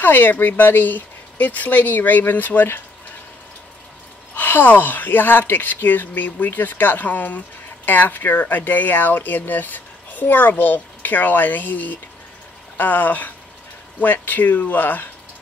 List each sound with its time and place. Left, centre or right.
0.0 s speech: left
4.4 s speech: left